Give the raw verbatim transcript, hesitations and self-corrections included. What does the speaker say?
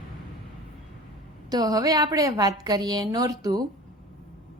તો હવે આપણે વાત કરીએ નોરતું.